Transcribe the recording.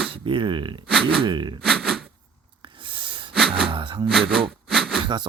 11, 1. 자, 상대도 패가.